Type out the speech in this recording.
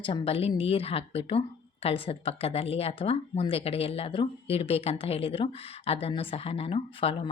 ಚಂಬಲ್ಲಿ ನೀರು ಹಾಕಿಬಿಟ್ಟು ಕಳ್ಸೋದು ಪಕ್ಕದಲ್ಲಿ ಅಥವಾ ಮುಂದೆ ಕಡೆ ಎಲ್ಲಾದರೂ ಇಡಬೇಕಂತ ಹೇಳಿದರು. ಅದನ್ನು ಸಹ ನಾನು ಫಾಲೋ.